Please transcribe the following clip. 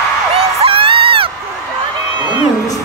너무 오고.